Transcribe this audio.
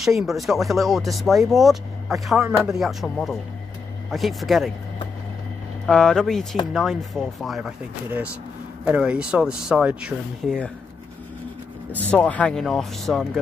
Machine, but it's got like a little display board. I can't remember the actual model. I keep forgetting. WT945, I think it is. Anyway, you saw the side trim here. It's sort of hanging off, so I'm